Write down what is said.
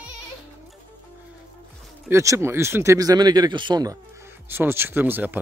Ya çıkma. Üstünü temizlemene gerek yok sonra. Sonra çıktığımızda yaparız.